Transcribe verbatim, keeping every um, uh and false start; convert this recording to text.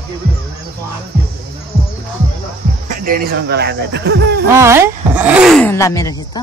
Dennis uncle आएको। अँ है, ल मेरो खिच त।